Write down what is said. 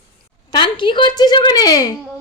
তান কি করছিস ওখানে?